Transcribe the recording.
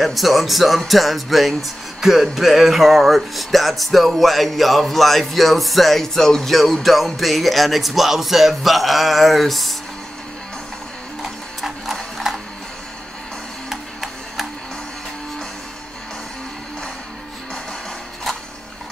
And sometimes things could be hard. That's the way of life, you say, so you don't be an explosive verse.